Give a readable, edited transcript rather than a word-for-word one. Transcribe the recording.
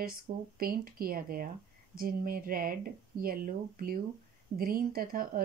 को पेंट किया गया, जिनमें red, yellow, blue, green तथा।